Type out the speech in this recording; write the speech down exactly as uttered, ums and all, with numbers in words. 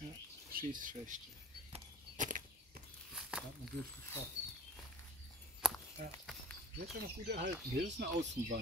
Ja, Schießschächte. Da hat man durchgeschossen. Ja, der ist ja noch gut erhalten. Hier ist eine Außenwand.